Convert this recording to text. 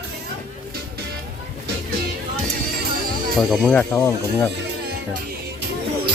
เพิ่นก็เมื่อเขาก็เมื่อ